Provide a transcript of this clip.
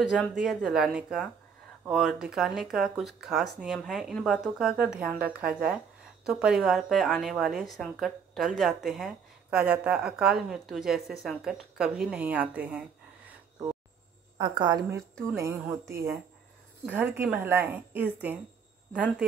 जमदिया जलाने का और निकालने का कुछ खास नियम है। इन बातों का अगर ध्यान रखा जाए तो परिवार पर आने वाले संकट टल जाते हैं। कहा जाता है अकाल मृत्यु जैसे संकट कभी नहीं आते हैं, तो अकाल मृत्यु नहीं होती है। घर की महिलाएं इस दिन धनतेरस।